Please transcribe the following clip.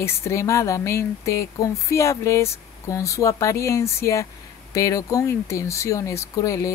Extremadamente confiables con su apariencia, pero con intenciones crueles.